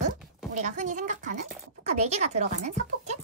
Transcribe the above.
우리가 흔히 생각하는 포카 4개가 들어가는 4포켓.